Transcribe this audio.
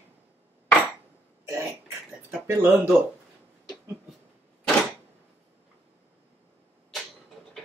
Eca, deve estar pelando.